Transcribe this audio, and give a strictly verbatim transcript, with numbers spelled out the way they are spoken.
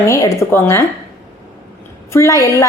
பண்ணி எடுத்துக்கோங்க. ஃபுல்லாக எல்லா.